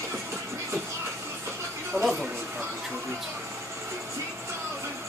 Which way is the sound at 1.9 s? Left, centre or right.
Right.